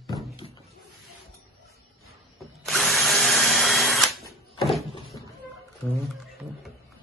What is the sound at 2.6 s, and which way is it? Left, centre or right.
Drill, centre.